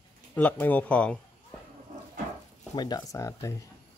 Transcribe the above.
លឹកនេះមកផងមិនដាក់ស្អាតទេ។